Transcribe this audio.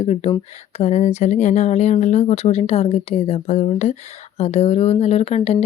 കിട്ടും. കാരണം എന്ന് വെച്ചാൽ ഞാൻ ആളെയാണല്ലോ കുറച്ചുകൂടി ടാർഗറ്റ് ചെയ്തത്. അപ്പോൾ അതുകൊണ്ട് അതൊരു നല്ലൊരു കണ്ടന്റ്.